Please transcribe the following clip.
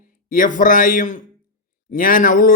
എഫ്രായിം, ഞാൻ അവളുടെ